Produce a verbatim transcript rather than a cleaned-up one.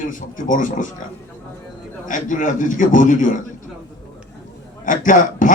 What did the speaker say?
সবচেয়ে বড় সংস্কার, একদলীয় রাজনীতিকে বহুদলীয় রাজনীতি। একটা।